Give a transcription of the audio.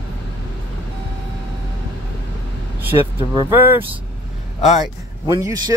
Shift to reverse. All right, when you shift